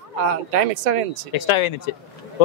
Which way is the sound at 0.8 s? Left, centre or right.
Right.